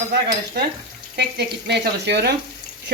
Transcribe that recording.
Pazar karıştı. Tek tek gitmeye çalışıyorum.